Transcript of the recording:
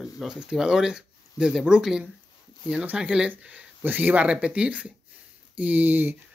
Los estibadores desde Brooklyn y en Los Ángeles, pues iba a repetirse. Y